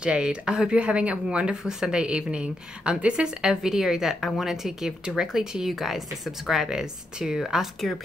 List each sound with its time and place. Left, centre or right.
0.0 s a woman's voice: right
7.8 s a woman's voice: centre